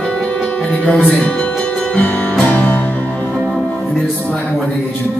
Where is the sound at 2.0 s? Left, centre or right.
Left.